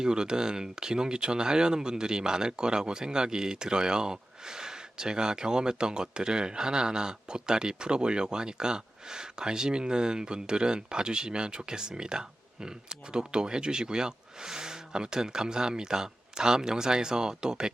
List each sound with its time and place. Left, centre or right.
0.0 s speech: centre